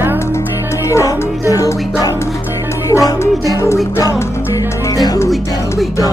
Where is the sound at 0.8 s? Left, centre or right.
Left.